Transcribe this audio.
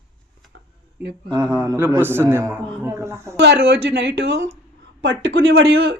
నొప్పి వస్తుందేమో. ఆ రోజు నైటు పట్టుకునేవాడు.